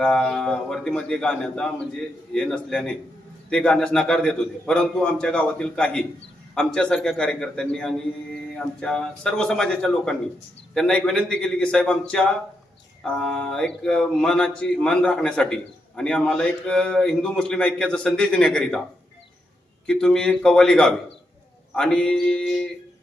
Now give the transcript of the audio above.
वर्दीमध्ये गाण्याचा म्हणजे हे नसल्याने ते गाण्यास नकार देत होते. परंतु आमच्या गावातील काही आमच्यासारख्या कार्यकर्त्यांनी आणि आमच्या सर्व समाजाच्या लोकांनी त्यांना एक विनंती केली की साहेब, आमच्या एक मनाची मन राखण्यासाठी आणि आम्हाला एक हिंदू मुस्लिम ऐक्याचा संदेश देण्याकरिता की तुम्ही एक कव्वाली गावी आणि.